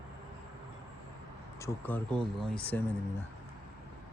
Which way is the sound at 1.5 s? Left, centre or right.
Centre.